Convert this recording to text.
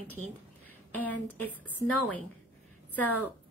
19th, and it's snowing. So